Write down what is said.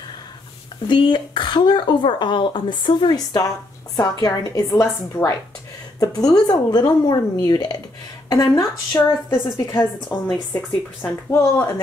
The color overall on the Silvery Sock yarn is less bright. The blue is a little more muted, and I'm not sure if this is because it's only 60% wool and